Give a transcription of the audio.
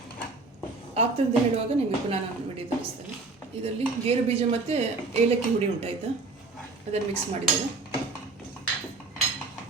ಆಗ್ತದೆ ಅಂತ ಹೇಳುವಾಗ ನಿಮಗೆ ಪುನಃ ನಾನು ವಿಡಿಯೋ ತೋರಿಸ್ತೇನೆ. ಇದರಲ್ಲಿ ಗೇರು ಬೀಜ ಮತ್ತು ಏಲಕ್ಕಿ ಹುಡಿ ಉಂಟಾಯ್ತಾ, ಅದನ್ನು ಮಿಕ್ಸ್ ಮಾಡಿದ್ದೇವೆ.